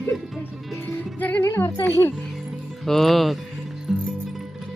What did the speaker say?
జరగ, నీళ్ళు పడతాయి. ఓ.